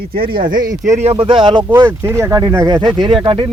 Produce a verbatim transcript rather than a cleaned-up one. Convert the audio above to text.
એ ચેરિયા છે, એ ચેરિયા બધા આ લોકોએ ચેરિયા કાઢી નાખ્યા છે. ચેરિયા કાઢીને.